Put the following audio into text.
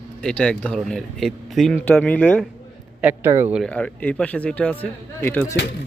এটা এক ধরনের। এই তিনটা মিলে 1 টাকা করে। আর এই পাশে যেটা আছে এটা হচ্ছে।